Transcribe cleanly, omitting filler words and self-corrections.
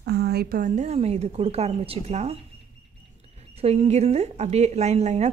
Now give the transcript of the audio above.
இப்போ வந்து நம்ம இது கொடுக்க ஆரம்பிச்சுக்கலாம். ஸோ இங்கிருந்து அப்படியே லைன் லைனாக.